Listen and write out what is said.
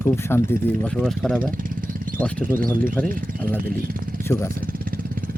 খুব শান্তিতে বসবাস করা যায়, কষ্ট করে হলে পরে আল্লাহ দিলি সুখ আছে।